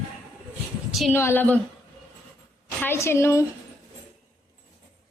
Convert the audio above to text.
चिन्नू आला बघ. हाय चिन्नू.